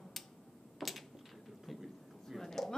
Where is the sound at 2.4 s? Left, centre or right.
Centre.